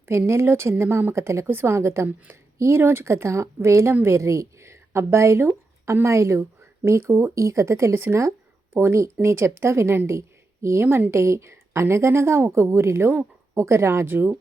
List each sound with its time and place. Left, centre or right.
0.0 s speech: right
14.1 s speech: right